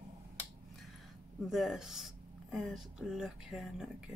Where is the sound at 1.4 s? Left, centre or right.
Centre.